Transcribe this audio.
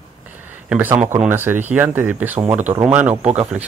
Empezamos con una serie gigante de peso muerto rumano, poca flexión.